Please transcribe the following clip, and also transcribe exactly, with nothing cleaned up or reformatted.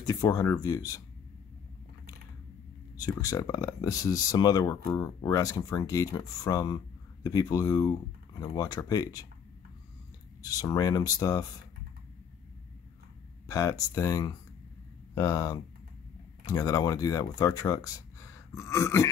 fifty-four hundred views. Super excited about that. This is some other work. We're, we're asking for engagement from the people who you know, watch our page. Just some random stuff. Pat's thing. Um, you know, that I wanna do that with our trucks.